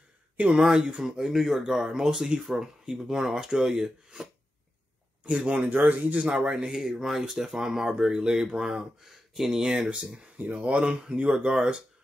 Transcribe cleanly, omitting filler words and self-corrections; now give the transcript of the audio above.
He remind you from a New York guard. Mostly he was born in Australia. He was born in Jersey. He's just not right in the head. He remind you of Stephon Marbury, Larry Brown, Kenny Anderson. You know, all them New York guards.